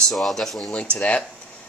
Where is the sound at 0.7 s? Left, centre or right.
Left.